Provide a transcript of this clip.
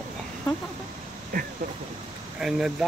And the